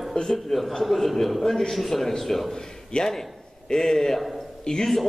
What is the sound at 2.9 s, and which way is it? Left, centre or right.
A man's voice, centre.